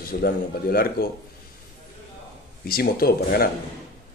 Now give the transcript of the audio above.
Soldano no pateó el arco. Hicimos todo para ganarlo.